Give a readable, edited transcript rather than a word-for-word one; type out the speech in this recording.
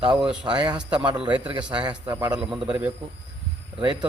ತಾವು ಸಹಾಯ ಹಸ್ತ ಮಾಡಲು, ರೈತರಿಗೆ ಸಹಾಯ ಹಸ್ತ ಮಾಡಲು ಮುಂದೆ ಬರಬೇಕು. ರೈತರು.